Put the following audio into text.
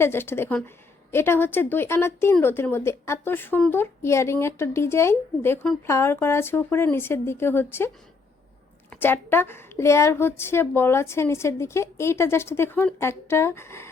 Just দেখুন, এটা হচ্ছে 2 আনা 3 রতির মধ্যে এত সুন্দর ইয়ারিং একটা ডিজাইন। দেখুন ফ্লাওয়ার করা আছে উপরে, নিচের দিকে হচ্ছে চারটা লেয়ার হচ্ছে বল আছে নিচের দিকে। এইটা জাস্ট দেখুন একটা।